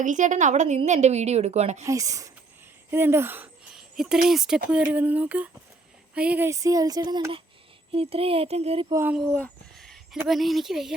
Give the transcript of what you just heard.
അഖിൽ ചേട്ടൻ അവിടെ നിന്ന് എന്റെ വീഡിയോ എടുക്കുവാണ്. ഗൈസ്, ഇതുണ്ടോ, ഇത്രയും സ്റ്റെപ്പ് കയറി വന്ന് നോക്ക്. വയ്യ ഗൈസ്, ഈ അഖിൽ ചേട്ടൻ കണ്ടേ, ഇനി ഇത്രയും ഏറ്റം കയറി പോകാൻ പോവാ. എന്റെ പൊന്നെ, എനിക്ക് വയ്യ.